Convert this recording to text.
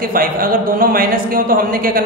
के 5। अगर दोनों माइनस के हो तो हमने क्या करना।